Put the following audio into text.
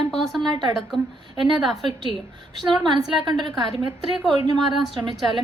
ഞാൻ പേഴ്സണലായിട്ട് അടക്കം എന്നെ അത് അഫക്റ്റ് ചെയ്യും. പക്ഷെ നമ്മൾ മനസ്സിലാക്കേണ്ട ഒരു കാര്യം, എത്രയൊക്കെ ഒഴിഞ്ഞു മാറാൻ ശ്രമിച്ചാലും.